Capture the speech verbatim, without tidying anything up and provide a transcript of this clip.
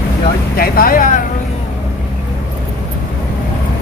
Rồi chạy tới.